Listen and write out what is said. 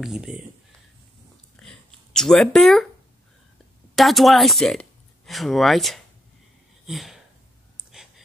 Bear. Dreadbear? That's what I said. Right?